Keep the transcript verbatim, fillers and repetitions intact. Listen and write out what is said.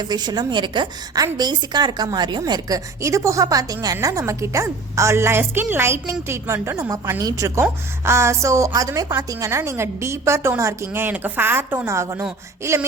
ஃபேஷியலும் இருக்குது அண்ட் பேசிக்காக இருக்க மாதிரியும் இருக்குது. இது போக பார்த்தீங்கன்னா நம்மக்கிட்ட ஸ்கின் லைட்னிங் ட்ரீட்மெண்ட்டும் நம்ம பண்ணிகிட்ருக்கோம். ஸோ அதுவுமே பார்த்தீங்கன்னா நீங்கள் டீப்பர் டோனாக இருக்கீங்க, எனக்கு ஃபேர் டோன் ஆகணும், இல்லை.